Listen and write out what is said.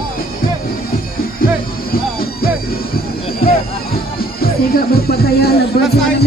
Segak berpakaian baju.